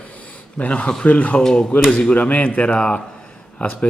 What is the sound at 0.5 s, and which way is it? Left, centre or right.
Speech, left.